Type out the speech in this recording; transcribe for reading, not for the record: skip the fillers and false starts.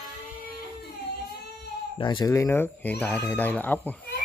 Đang xử lý nước. Hiện tại thì đây là ốc.